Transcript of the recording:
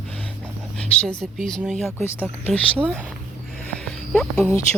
Ще запізно якось так прийшла. Ну, нічого.